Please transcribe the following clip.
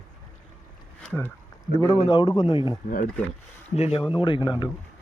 ഇതിവിടെ വന്ന് അവിടേക്ക് വന്ന് ഒഴിക്കണം. എടുത്തോ? ഇല്ല ഇല്ല, ഒന്നും കൂടെ ഒഴിക്കണം.